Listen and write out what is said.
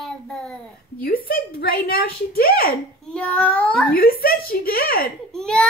You said right now she did. No. You said she did. No.